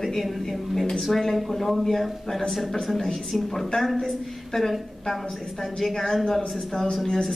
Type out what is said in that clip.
En Venezuela, en Colombia, van a ser personajes importantes, pero vamos, están llegando a los Estados Unidos.